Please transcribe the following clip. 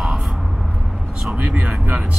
Off. So maybe I've got it.